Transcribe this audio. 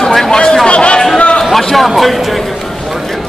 Watch the arm bar. Watch the arm bar.